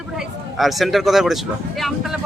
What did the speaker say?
আর centre কোথায় পড়েছিল? এই আমতলা।